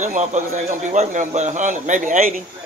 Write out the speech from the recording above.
Them motherfuckers ain't gonna be worth nothing but 100, maybe 80.